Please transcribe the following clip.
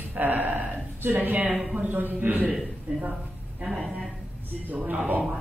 智能电源控制中心就是整个239万9800。